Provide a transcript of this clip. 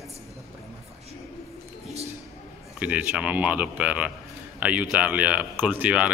Della prima fascia. Quindi diciamo è un modo per aiutarli a coltivare.